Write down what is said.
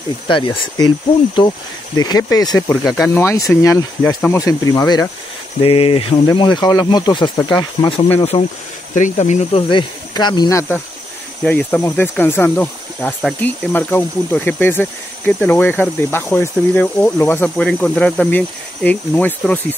Hectáreas. El punto de GPS, porque acá no hay señal, ya estamos en primavera, de donde hemos dejado las motos hasta acá más o menos son 30 minutos de caminata. Y ahí estamos descansando. Hasta aquí he marcado un punto de GPS que te lo voy a dejar debajo de este video, o lo vas a poder encontrar también en nuestro sistema.